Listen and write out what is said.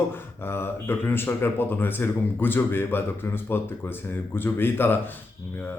Doctor Yunus সরকার পতন হয়েছে এরকম গুজবে, বা ডক্টর ইউনূস পদত্যাগ করেছেন গুজবেই তারা।